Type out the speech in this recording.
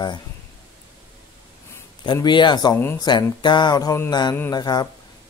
แกนเวีย209,000เท่านั้นนะครับ